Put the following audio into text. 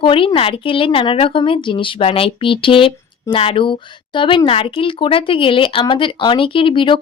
করি, নারকেলের নানা রকমের জিনিস বানাই, পিঠে, নাড়ু। তবে নারকেল কোড়াতে গেলে আমাদের অনেকের বিরক্ত।